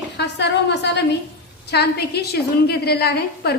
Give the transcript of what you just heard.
हा सर्व मसाला मी छानपैकी शिजवून घेतलेला आहे.